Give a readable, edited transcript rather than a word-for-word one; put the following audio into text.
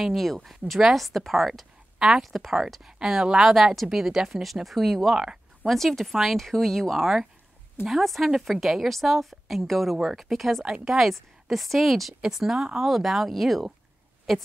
You. Dress the part, act the part, and allow that to be the definition of who you are. Once you've defined who you are, now it's time to forget yourself and go to work. Because, guys, the stage, it's not all about you. It's